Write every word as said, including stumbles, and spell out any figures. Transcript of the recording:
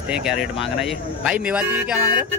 क्या रेट मांग रहा है ये भाई? मेवाती क्या मांग रहे हो?